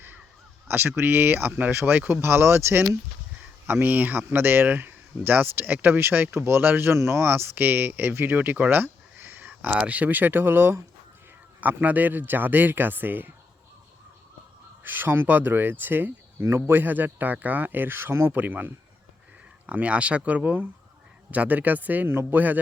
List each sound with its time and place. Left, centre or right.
0.7 s speech: right
3.7 s speech: right
7.3 s speech: right
9.5 s speech: right
11.6 s speech: right
14.8 s speech: right
18.3 s speech: right
22.1 s speech: right